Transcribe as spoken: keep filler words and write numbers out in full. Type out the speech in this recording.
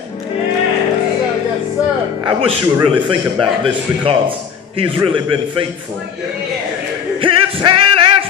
Yes, sir. Yes, sir. I wish you would really think about this because he's really been faithful. His hand has